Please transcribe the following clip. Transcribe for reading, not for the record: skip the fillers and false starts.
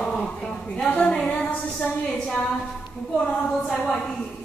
廖登美呢，他是声乐家，不过呢，他都在外地。